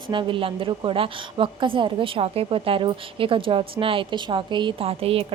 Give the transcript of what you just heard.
వీళ్ళందరూ కూడా ఒక్కసారిగా షాక్ అయిపోతారు. ఇక జ్యోత్స్న అయితే షాక్ అయ్యి తాతయ్య ఎక్కడ